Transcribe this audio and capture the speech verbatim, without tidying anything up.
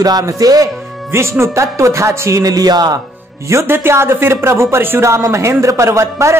परशुराम से विष्णु तत्व था छीन लिया। युद्ध त्याग फिर प्रभु परशुराम महेंद्र पर्वत पर।